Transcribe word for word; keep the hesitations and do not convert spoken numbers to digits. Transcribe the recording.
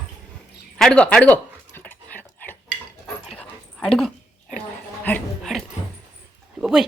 అడుగో అడుగో, అక్కడ అడుగు అడుగు అడుగు అడుగు అడుగు అడుగు. బాబోయ్.